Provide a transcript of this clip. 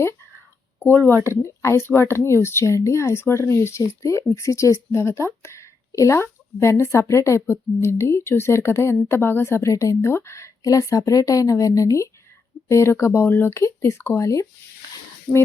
Cool వాటర్ని, ice వాటర్ని use చేయండి. ఐస్ వాటర్ని యూజ్ చేస్తే మిక్సీ చేసిన తర్వాత ఇలా వెన్న సపరేట్ అయిపోతుందండి. చూసారు కదా ఎంత బాగా సపరేట్ అయిందో. ఇలా సపరేట్ అయిన వెన్నని వేరొక బౌల్లోకి తీసుకోవాలి. మీరు.